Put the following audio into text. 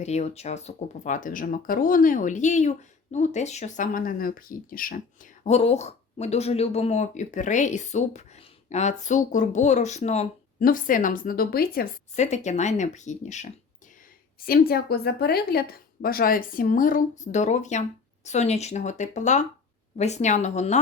Період часу купувати вже макарони, олію, ну те, що саме найнеобхідніше. Горох ми дуже любимо, і пюре, і суп, цукор, борошно. Ну, все нам знадобиться, все таке найнеобхідніше. Всім дякую за перегляд. Бажаю всім миру, здоров'я, сонячного тепла, весняного.